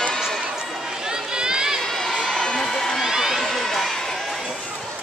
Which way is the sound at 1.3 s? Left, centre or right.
Centre.